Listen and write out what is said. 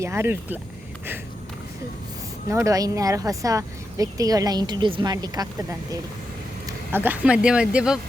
ಯಾರು ಇರ್ತಲ್ಲ. ನೋಡುವ, ಇನ್ಯಾರು ಹೊಸ ವ್ಯಕ್ತಿಗಳನ್ನ ಇಂಟ್ರೊಡ್ಯೂಸ್ ಮಾಡ್ಲಿಕ್ಕೆ ಆಗ್ತದ ಅಂತೇಳಿ. ಆಗ ಮಧ್ಯೆ ಮಧ್ಯೆ.